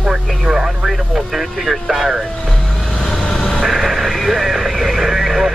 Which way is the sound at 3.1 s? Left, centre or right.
Centre.